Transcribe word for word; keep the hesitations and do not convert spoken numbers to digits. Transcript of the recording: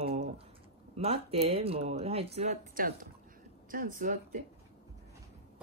う。待って、もう。はい、座って、ちゃんと。ちゃんと座って。